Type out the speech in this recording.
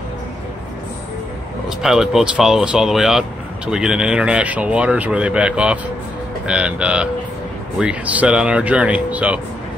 Those pilot boats follow us all the way out until we get into international waters where they back off, and we set on our journey. So.